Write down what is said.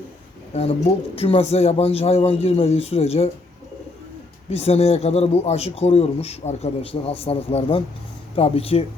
Yani bu kümese yabancı hayvan girmediği sürece bir seneye kadar bu aşı koruyormuş arkadaşlar hastalıklardan. Tabii ki.